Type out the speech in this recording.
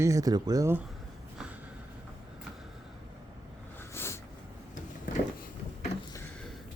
해드렸고요.